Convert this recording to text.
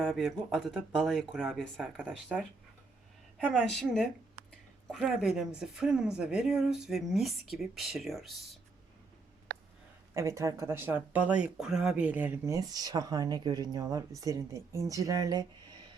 Kurabiye bu. Adı da balayı kurabiyesi arkadaşlar. Hemen şimdi kurabiyelerimizi fırınımıza veriyoruz ve mis gibi pişiriyoruz. Evet arkadaşlar, balayı kurabiyelerimiz şahane görünüyorlar. Üzerinde incilerle.